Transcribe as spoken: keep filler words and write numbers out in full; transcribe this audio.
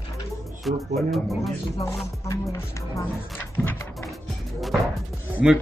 Все, понял. Мы.